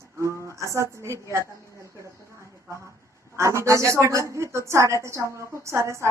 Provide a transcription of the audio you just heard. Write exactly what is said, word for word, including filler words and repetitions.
अं, असाच लेहरिया आता मिनलकडे पण आहे पहा. आम्ही दोघी सोबत घेतो साड्या, त्याच्यामुळे खूप साऱ्या साड्या.